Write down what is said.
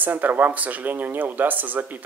Center вам, к сожалению, не удастся запитывать.